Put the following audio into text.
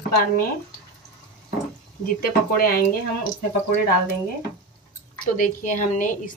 बार में जितने पकोड़े आएंगे हम उतने पकोड़े डाल देंगे। तो देखिए हमने इस